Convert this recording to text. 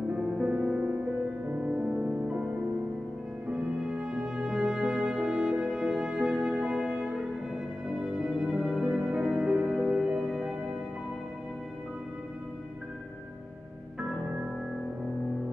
(no speech)